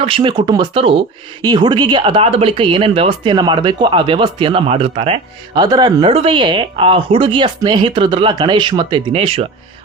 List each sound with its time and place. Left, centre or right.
0.0 s speech: right